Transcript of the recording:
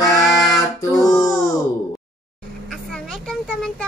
Assalamualaikum teman-teman.